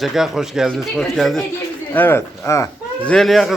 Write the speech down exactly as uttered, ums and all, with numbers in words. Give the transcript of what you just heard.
Hoş geldiniz, hoş geldiniz. Evet, ha. Zeliha.